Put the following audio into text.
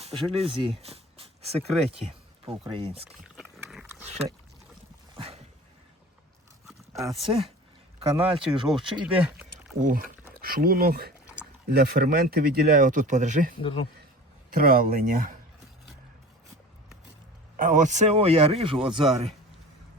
Железі, секреті по-українськи. Ще. А це канальчик жовчі йде у шлунок для ферменти виділяє. Отут подержи. Держу. Травлення. А оце о, я ріжу от зараз.